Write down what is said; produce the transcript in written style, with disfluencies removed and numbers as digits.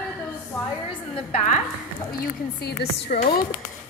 Those wires in the back, you can see the strobe.